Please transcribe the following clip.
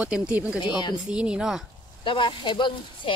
เต็มที่เพิ่นก็สิออกเป็นสีนี่เนาะ แต่ว่าให้เบิ่งแฉ